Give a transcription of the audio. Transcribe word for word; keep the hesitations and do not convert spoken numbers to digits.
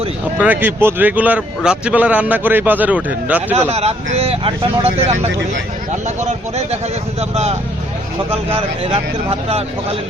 আপনারা কি রেগুলার রাত্রিবেলা রান্না করে এই বাজারে ওঠেন? রাত্রিবেলা? না, না, রাত্রে আটটা নটাতে রান্না করি। রান্না করার পরে দেখা যাচ্ছে যে আমরা সকালকার রাত্রের ভাতটা সকালে।